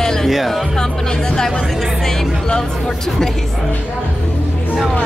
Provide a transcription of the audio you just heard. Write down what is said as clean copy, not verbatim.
And company that I was in the same clothes for 2 days. No.